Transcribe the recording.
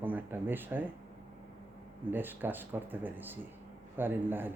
একটা বিষয় ডিসকাস করতে পেরেছি। ফালিল্লাহিল।